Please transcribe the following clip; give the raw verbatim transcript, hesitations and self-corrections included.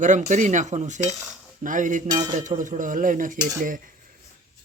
ગરમ કરી નાખવાનું છે અને આવી રીતના આપણે થોડું થોડું હલાવી નાખીએ એટલે.